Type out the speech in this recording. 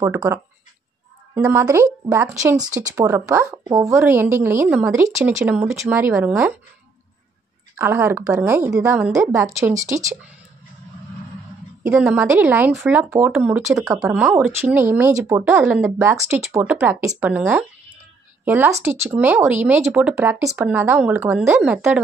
போட்டுக்கிறோம். இந்த மாதிரி back chain stitch போடுறப்ப ஒவ்வொரு எண்டிங்லேயும் இந்த மாதிரி சின்ன சின்ன முடிச்சு மாதிரி வருங்க. அழகாக இருக்குது பாருங்கள். இதுதான் வந்து back chain stitch. இது இந்த மாதிரி லைன் ஃபுல்லாக போட்டு முடிச்சதுக்கப்புறமா ஒரு சின்ன இமேஜ் போட்டு அதில் இந்த பேக் ஸ்டிச் போட்டு ப்ராக்டிஸ் பண்ணுங்கள். எல்லா ஸ்டிச்சுக்குமே ஒரு இமேஜ் போட்டு ப்ராக்டிஸ் பண்ணால் தான் உங்களுக்கு வந்து மெத்தட்.